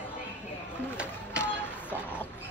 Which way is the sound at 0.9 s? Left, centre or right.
Centre.